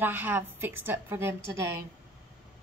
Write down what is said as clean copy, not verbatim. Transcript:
I have fixed up for them today.